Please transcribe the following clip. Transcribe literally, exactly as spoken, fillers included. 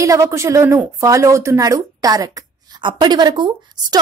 లవకుశలోనూ follow అవుతున్నాడు తారక్. అప్పటి వరకు.